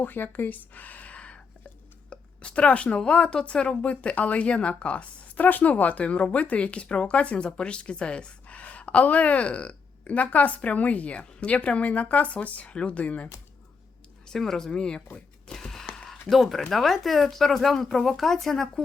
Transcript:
Якийсь. Страшновато це робити, але є наказ. Страшновато їм робити якісь провокації на Запорізькій ЗАЕС. Але наказ прямий є. Є прямий наказ ось людини. Всі ми розуміємо, якої. Добре, давайте тепер розглянемо провокація на